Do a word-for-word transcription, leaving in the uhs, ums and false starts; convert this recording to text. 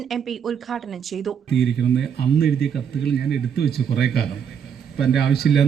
M P ഉദ്ഘാടനം ചെയ്തു. പൂർത്തീകരിക്കണമെന്ന് അന്ന് എഴുതിയ കത്തുകൾ ഞാൻ എടുത്തു വെച്ചു കുറേ കാലം. അപ്പം എന്റെ ആവശ്യമില്ല.